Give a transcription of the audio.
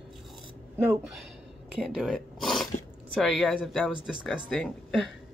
Nope, can't do it. Sorry, you guys, if that was disgusting.